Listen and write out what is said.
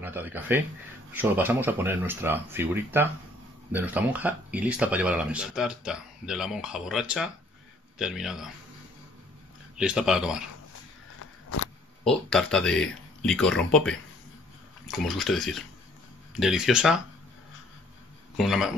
Nata de café, solo pasamos a poner nuestra figurita de nuestra monja y lista para llevar a la mesa. La tarta de la monja borracha terminada, lista para tomar. O tarta de licor rompope, como os guste decir. Deliciosa, con una